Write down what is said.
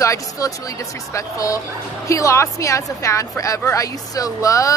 So I just feel it's really disrespectful. He lost me as a fan forever. I used to love